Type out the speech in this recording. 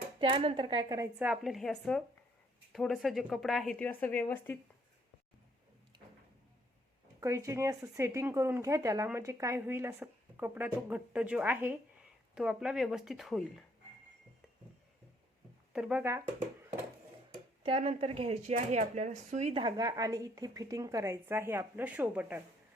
त्यानंतर काय करायचं आपल्याला, हे असं थोडंसं जे कपडा आहे ते असं व्यवस्थित कैचीने असं सेटिंग करून घ्या त्याला, म्हणजे काय होईल, असं कपडा तो घट्ट जो आहे तो आपला व्यवस्थित होईल. तर बघा, त्यानंतर घ्यायची आहे आपल्याला सुई धागा आणि इथे फिटिंग करायचं आहे आपलं शो बटन.